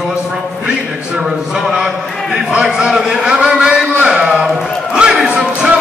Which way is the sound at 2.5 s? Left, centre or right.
Centre.